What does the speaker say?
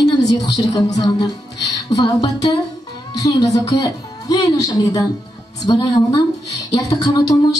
Инам зиёд хушрӯ гузарондам ва албатта хеле разока хеле шамидан. Барои ҳамонам якта қанотомон.